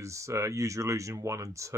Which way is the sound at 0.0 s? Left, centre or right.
Right.